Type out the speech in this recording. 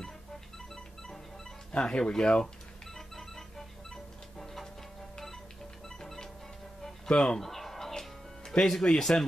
Ah, here we go. Boom. Basically, you send